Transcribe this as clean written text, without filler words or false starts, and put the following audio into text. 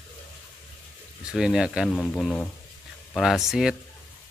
Justru ini akan membunuh parasit.